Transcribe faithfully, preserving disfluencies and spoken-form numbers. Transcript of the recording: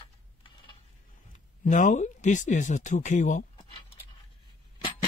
Now this is a two K watt.